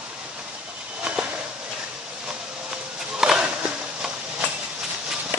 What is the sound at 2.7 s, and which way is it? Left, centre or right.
Run, centre.